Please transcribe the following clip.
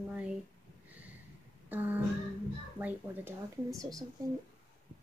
My light or the darkness or something.